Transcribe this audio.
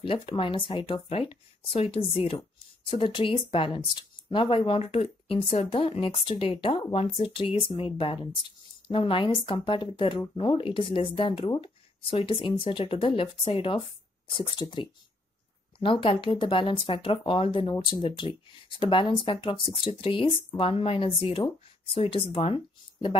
left minus height of right. So it is 0. So the tree is balanced. Now I wanted to insert the next data once the tree is made balanced. Now 9 is compared with the root node. It is less than root. So it is inserted to the left side of 63. Now calculate the balance factor of all the nodes in the tree. So the balance factor of 63 is 1 minus 0. So it is 1. The